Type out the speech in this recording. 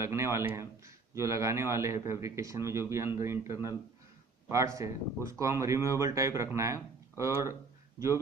लगने वाले हैं, जो लगाने वाले हैं फैब्रिकेशन में, जो भी अंदर इंटरनल पार्ट्स है उसको हम रिमूवेबल टाइप रखना है। और जो।